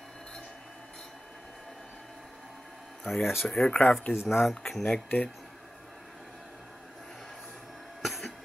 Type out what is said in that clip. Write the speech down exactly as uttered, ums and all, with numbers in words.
Alright guys, so aircraft is not connected.